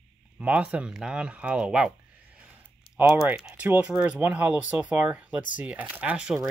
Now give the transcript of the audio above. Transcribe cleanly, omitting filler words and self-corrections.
Mothim non-holo. Wow. All right, 2 ultra rares, 1 holo so far. Let's see if Astral